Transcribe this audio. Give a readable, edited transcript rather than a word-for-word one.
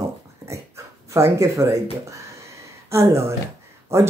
Ecco, fa anche freddo. Allora, oggi